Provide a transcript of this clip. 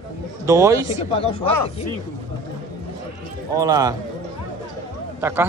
2. Tem que pagar o churrasco aqui. 5. Ó lá. Tá.